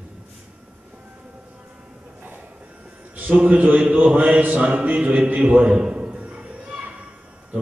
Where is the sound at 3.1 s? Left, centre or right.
Right.